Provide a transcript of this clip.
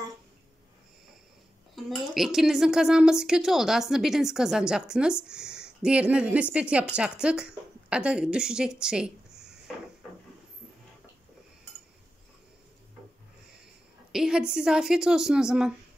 Pembe yok. İkinizin kazanması kötü oldu. Aslında biriniz kazanacaktınız. Diğerine de nispet yapacaktık. Ada düşecek şey. İyi hadi size afiyet olsun o zaman.